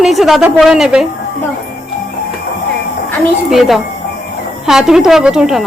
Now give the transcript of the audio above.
নিচে দাদা পরে নেবে। আমি দিয়ে দাও। হ্যাঁ, তুমি তোমার বোতলটা নাও।